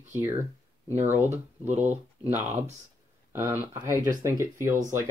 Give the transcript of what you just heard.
here, knurled little knobs. I just think it feels like